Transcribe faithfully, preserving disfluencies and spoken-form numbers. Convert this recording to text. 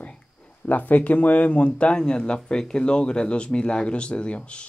La fe que mueve montañas, la fe que logra los milagros de Dios.